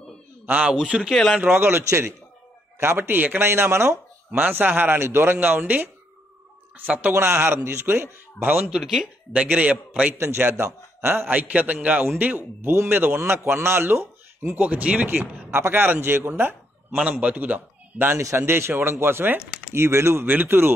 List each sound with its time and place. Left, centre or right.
0.5 s a man's voice: centre
1.4 s speech: right
4.3 s speech: right
6.9 s speech: right
7.2 s speech: right
8.5 s a man's voice: centre
10.1 s a man's voice: right
11.2 s speech: right
15.5 s speech: right
17.2 s speech: right
18.1 s speech: right